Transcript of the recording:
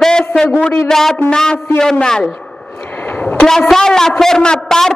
De Seguridad Nacional. Tlazala forma parte.